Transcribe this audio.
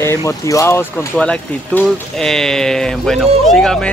Motivados con toda la actitud. Bueno, síganme.